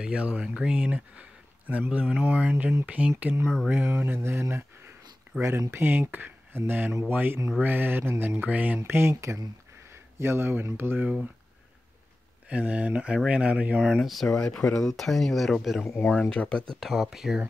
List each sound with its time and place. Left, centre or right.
0.0 s speech: centre
0.7 s mantra: right
1.7 s speech: centre
2.2 s mantra: right
3.4 s speech: centre
3.7 s speech: right
7.6 s mantra: right
8.8 s speech: right
9.1 s speech: right
12.4 s speech: centre
13.8 s speech: centre
16.1 s speech: centre
16.8 s speech: centre